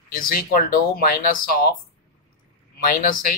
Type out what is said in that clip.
Is equal to minus of minus 8.